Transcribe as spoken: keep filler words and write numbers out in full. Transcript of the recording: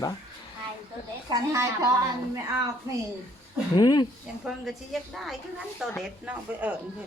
คันให้พออันไม่ออกนี่ หืม ยังเพิ่งก็สิอยากได้คือกันโตเด็ดเนาะไปเอิ้นเพิ่น.